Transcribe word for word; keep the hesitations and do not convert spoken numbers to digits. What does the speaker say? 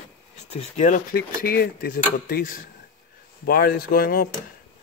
It's this yellow clips here. This is for this bar that's going up.